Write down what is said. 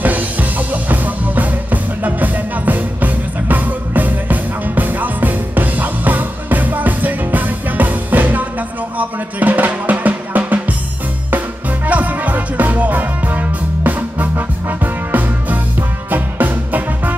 I will come from right to left and then I see. You say my problem, you down to your. That's no happening to you. Just about the children war.